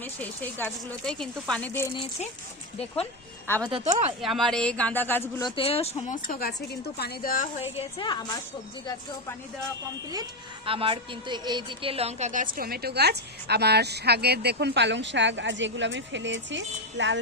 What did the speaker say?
সেই সেই গাছগুলোতেই কিন্তু পানি দিয়ে নিয়েছি। দেখুন আপাতত আমার এই গাঁদা গাছগুলোতে সমস্ত গাছে কিন্তু পানি দেওয়া হয়ে গেছে। আমার সবজি গাছেও পানি দেওয়া কমপ্লিট। আমার কিন্তু এইদিকে লঙ্কা গাছ, টমেটো গাছ, আমার শাকের দেখুন পালং শাক আর যেগুলো আমি ফেলেছি লাল।